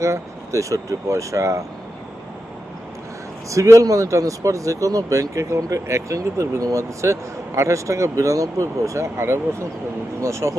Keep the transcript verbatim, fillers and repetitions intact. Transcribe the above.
তেষট্টি পয়সা। CBL money transfer যে কোনো ব্যাংক অ্যাকাউন্টে এক রিঙ্গিতের বিনিময় দিচ্ছে আঠাশ টাকা বিরানব্বই পয়সা, আড়াই পার্সেন্ট প্রণোদনা সহ।